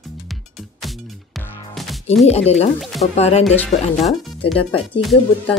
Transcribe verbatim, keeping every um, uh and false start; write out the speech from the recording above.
Ini adalah paparan dashboard anda. Terdapat tiga butang.